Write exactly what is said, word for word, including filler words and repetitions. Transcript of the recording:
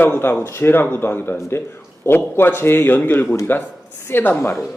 라고도 하고 죄라고도 하기도 하는데 업과 죄의 연결고리가 세단 말이에요.